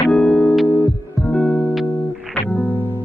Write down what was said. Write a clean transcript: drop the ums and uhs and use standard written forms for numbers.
(no speech)